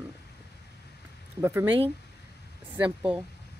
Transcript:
But for me, simple.